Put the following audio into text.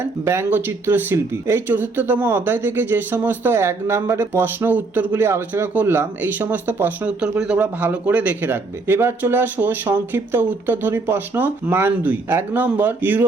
ব্যঙ্গচিত্র শিল্পী। এই চতুর্থতম অধ্যায় থেকে যে সমস্ত 1 নম্বরে প্রশ্ন উত্তরগুলি আলোচনা করলাম, এই সমস্ত প্রশ্ন উত্তরগুলি তোমরা ভালো করে দেখে রাখবে। এবার চলে আসো সংক্ষিপ্ত উত্তরধ্বনি প্রশ্ন মান 2। 1 নম্বর,